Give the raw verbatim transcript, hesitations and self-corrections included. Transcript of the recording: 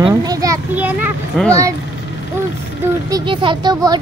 करने जाती है ना, वो उस ड्यूटी के साथ तो बहुत।